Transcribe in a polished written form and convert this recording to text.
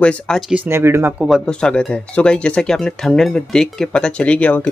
Guys आज की इस नए वीडियो में आपको बहुत बहुत स्वागत है। सो गाइस जैसा कि आपने थंबनेल में देख के पता चली गया होगा कि